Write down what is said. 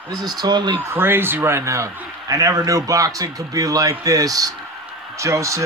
This is totally crazy right now. I never knew boxing could be like this. Joseph.